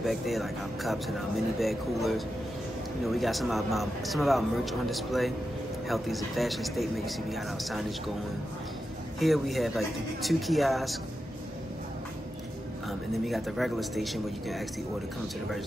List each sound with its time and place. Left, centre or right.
0.0 s speech: centre
9.2 s speech: centre
13.2 s speech: centre